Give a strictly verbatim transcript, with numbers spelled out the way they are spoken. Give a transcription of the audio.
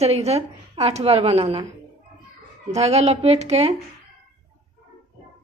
तरह इधर आठ बार बनाना है। धागा लपेट के।